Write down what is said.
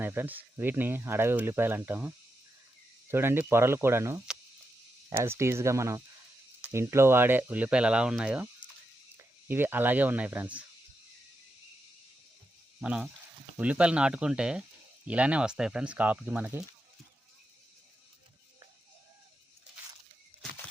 Friends. వీటిని అడవి ఉల్లిపాయలు అంటాము. చూడండి, పొరలు కూడాను యాజ్ టీజ్గా మనం ఇంట్లో వాడే ఉల్లిపాయలు ఎలా ఉన్నాయో ఇవి అలాగే ఉన్నాయి ఫ్రెండ్స్. మనం ఉల్లిపాయలు నాటుకుంటే ఇలానే వస్తాయి ఫ్రెండ్స్ కాపుకి మనకి.